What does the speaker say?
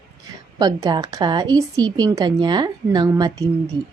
Pagkakaisipin ka niya ng matindi.